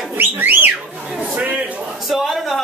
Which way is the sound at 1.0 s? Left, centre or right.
Right.